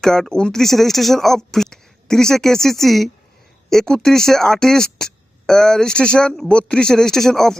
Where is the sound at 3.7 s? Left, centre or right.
Centre.